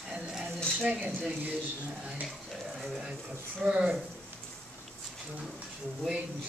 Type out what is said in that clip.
And the second thing is, I prefer to wait until.